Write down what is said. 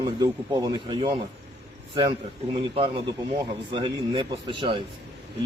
Деокупованих районах, центрах гуманітарна допомога взагалі не постачається.